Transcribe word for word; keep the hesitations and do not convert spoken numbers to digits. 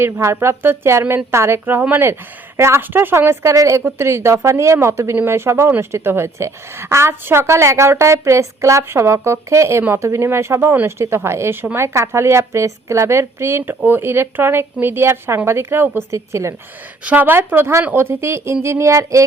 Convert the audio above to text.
ভারপ্রাপ্ত চেয়ারম্যান তারেক রহমানের রাষ্ট্র সংস্কারের একত্রিশ দফা নিয়ে মতবিনিময় সভা অনুষ্ঠিত হয়েছে। আজ সকাল এগারোটায় প্রেস ক্লাব সভাকক্ষে এ মতবিনিময় সভা অনুষ্ঠিত হয়। এ সময় কাঠালিয়া প্রেস ক্লাবের প্রিন্ট ও ইলেকট্রনিক মিডিয়ার সাংবাদিকরা উপস্থিত ছিলেন। সভায় প্রধান অতিথি ইঞ্জিনিয়ার এ।